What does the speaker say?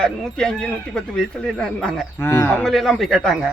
105 110 வயசுல எல்லாம் இருந்தாங்க. அவங்களெல்லாம் போய் கேட்டாங்க.